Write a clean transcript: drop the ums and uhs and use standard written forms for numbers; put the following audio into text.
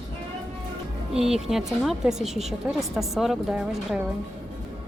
І їхня ціна 1449 гривень.